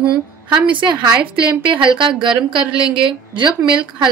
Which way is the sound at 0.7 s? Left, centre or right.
Right.